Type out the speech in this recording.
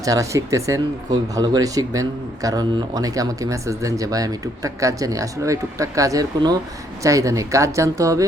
যারা শিখতেছেন খুব ভালো করে শিখবেন, কারণ অনেকে আমাকে মেসেজ দেন যে ভাই আমি টুকটাক কাজ জানি। আসলে ভাই টুকটাক কাজের কোনো চাহিদা নেই, কাজ জানতে হবে।